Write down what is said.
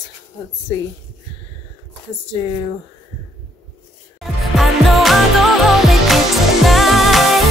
Let's see. Let's do. I know I go home with you tonight.